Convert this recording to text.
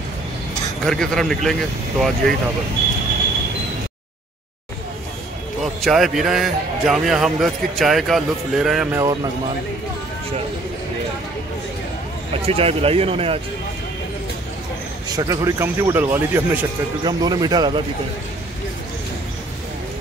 घर की तरफ निकलेंगे। तो आज यही था बस। तो अब चाय पी रहे हैं, जामिया हमदर्द की चाय का लुत्फ़ ले रहे हैं मैं और नगमान। अच्छी चाय पिलाई है इन्होंने आज। शक्कर थोड़ी कम थी, वो डलवा ली थी हमने शक्कर, क्योंकि हम दोनों मीठा ज़्यादा पीते हैं।